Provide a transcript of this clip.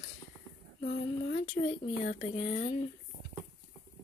Mom, why'd you wake me up again?